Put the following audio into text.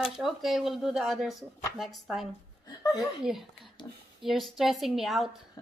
Okay, we'll do the others next time. You're stressing me out.